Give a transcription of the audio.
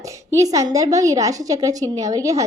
ಈ ಸಂದರ್ಭ ಈ ರಾಶಿಚಕ್ರ ಚಿಹ್ನೆ ಅವರಿಗೆ.